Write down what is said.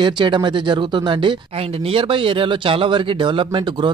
Share చేయడం అయితే జరుగుతుందండి. And near by ఏరియాలో చాలా వరకు డెవలప్మెంట్ గ్రోత్.